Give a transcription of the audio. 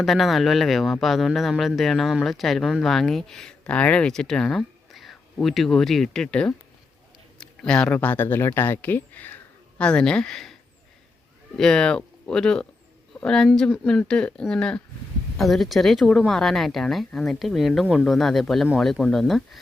തന്നെ നല്ലപോലെ വേവും. അപ്പോൾ അതുകൊണ്ട് നമ്മൾ എന്ത് ചെയ്യണം, നമ്മൾ ചരുവം വാങ്ങി താഴെ വെച്ചിട്ട് വേണം ഊറ്റി കോരി ഇട്ടിട്ട് വേറൊരു പാത്രത്തിലോട്ടാക്കി അതിനെ ഒരു 5 മിനിറ്റ് ഇങ്ങനെ അതൊരു ചെറിയ ചൂട് മാറാനായിട്ടാണ്. എന്നിട്ട് വീണ്ടും കൊണ്ടുവന്ന് അതേപോലെ മോളിൽ കൊണ്ടുവന്ന്.